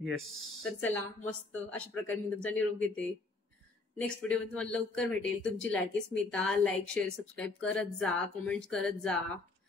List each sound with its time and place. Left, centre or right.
0.6 s speech: centre